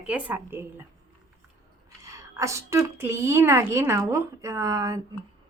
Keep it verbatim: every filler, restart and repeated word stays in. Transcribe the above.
ಸಾಧ್ಯ ಇಲ್ಲ. ಅಷ್ಟು ಕ್ಲೀನಾಗಿ ನಾವು.